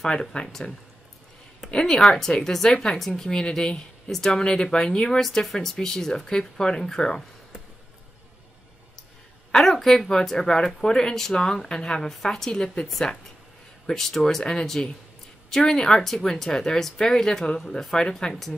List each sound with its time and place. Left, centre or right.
0.0 s speech: centre
2.0 s speech: centre
5.2 s speech: centre
9.5 s speech: centre
13.8 s speech: centre
15.6 s speech: left
16.0 s speech: centre